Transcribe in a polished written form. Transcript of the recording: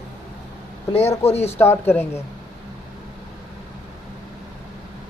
Player को restart करेंगे।